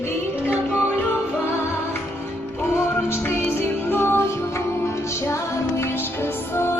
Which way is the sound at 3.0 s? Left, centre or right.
Left.